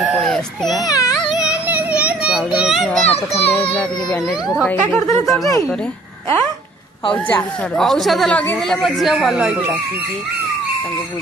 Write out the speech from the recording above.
ପଳେଇ ଆସିଥିଲା। ତ ଆଉ ଜଣେ ଝିଅ ହାତ ଖଣ୍ଡିଆ ହେଇଥିଲା, ଟିକେ ବ୍ୟାଣ୍ଡେଜ୍ ପକାଇ ଦେଇଥିଲି ତା ହାତରେ। ହଉ ଯା, ଔଷଧ ଲଗେଇଦେଲେ ମୋ ଝିଅ ଭଲ ହେଇଯିବ। ଡାକିକି ତାଙ୍କୁ।